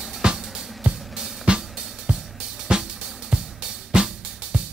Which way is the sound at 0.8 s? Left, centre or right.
Right.